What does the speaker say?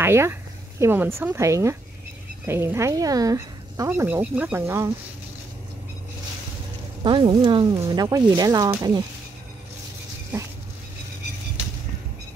Vậy á, khi mà mình sống thiện á thì Hiền thấy tối mình ngủ cũng rất là ngon. Tối ngủ ngon mình đâu có gì để lo cả nhà. Đây.